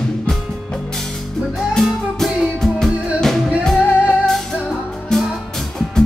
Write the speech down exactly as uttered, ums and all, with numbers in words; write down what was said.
Whenever people live together.